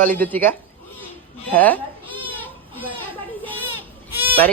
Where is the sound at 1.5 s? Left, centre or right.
Centre.